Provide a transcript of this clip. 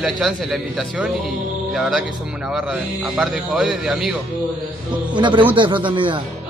La chance, la invitación y la verdad que somos una barra, aparte de jugadores, de amigos. Una pregunta de fraternidad.